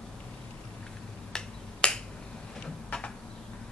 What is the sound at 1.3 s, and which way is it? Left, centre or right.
Finger snapping, centre.